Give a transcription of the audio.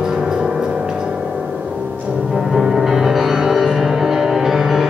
(no speech)